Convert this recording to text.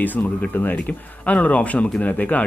നമുക്ക് കിട്ടുന്നതായിരിക്കും. അതിനുള്ളൊരു ഓപ്ഷൻ നമുക്ക് ഇതിനകത്തേക്ക് ആഡ്.